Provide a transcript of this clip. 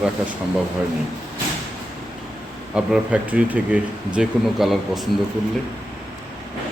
রাখা সম্ভব হয়নি। আপনারা ফ্যাক্টরি থেকে যে কোনো কালার পছন্দ করলে।